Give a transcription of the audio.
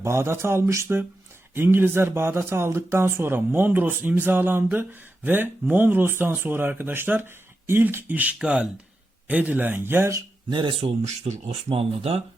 Bağdat'ı almıştı. İngilizler Bağdat'ı aldıktan sonra Mondros imzalandı ve Mondros'tan sonra arkadaşlar ilk işgal edilen yer neresi olmuştur Osmanlı'da?